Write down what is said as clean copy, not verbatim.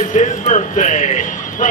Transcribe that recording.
It's his birthday.